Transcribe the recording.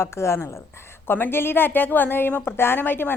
എന്നുള്ളത്. കൊമൻ ജെല്ലിയുടെ അറ്റാക്ക് വന്നു കഴിയുമ്പോൾ പ്രധാനമായിട്ട്.